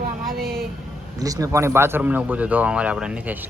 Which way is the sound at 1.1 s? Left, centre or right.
Centre.